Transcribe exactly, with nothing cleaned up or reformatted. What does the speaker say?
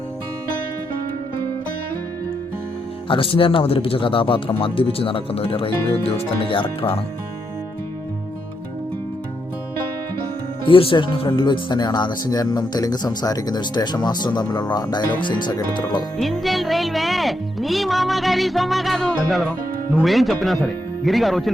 Augustine ചേട്ടൻ അവതരിപ്പിച്ച കഥാപാത്രം മദ്യപിച്ച് നടക്കുന്ന ഒരു റെയിൽവേ ഉദ്യോഗസ്ഥന്റെ ക്യാരക്ടറാണ്. ഈ ഒരു സ്റ്റേഷന് ഫ്രണ്ടിൽ വെച്ച് തന്നെയാണ് അഗസ്റ്റിൻ ചേട്ടനും തെലുങ്ക് സംസാരിക്കുന്ന ഒരു സ്റ്റേഷൻ മാസ്റ്ററും തമ്മിലുള്ള ഡയലോഗ് സീൻസ് ഒക്കെ എടുത്തിട്ടുള്ളത്. ఇండియన్ రైల్వే నీ మామగారి సొమ్మ కాదు. గంగాధరం, నువ్వేం చెప్పినా సరే గిరిగారు వచ్చి.